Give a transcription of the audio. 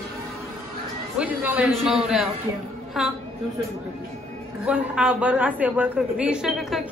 We just going to let it mold out. Yeah. Huh? Them sugar cookies. What? Butter. I said butter cookies. These sugar cookies.